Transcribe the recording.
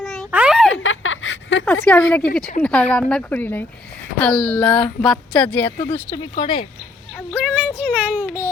আজকে আমি নাকি কিছু না রান্না করি নাই। আল্লাহ, বাচ্চা যে এত দুষ্টুমি করে। গরু মাংস।